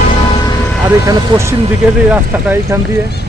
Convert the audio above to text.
আর এখানে পশ্চিম দিকের এই রাস্তাটা, এইখান দিয়ে।